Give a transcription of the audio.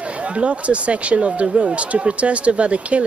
blocked a section of the road to protest over the killing.